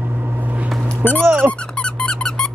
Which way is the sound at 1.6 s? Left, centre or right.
Left.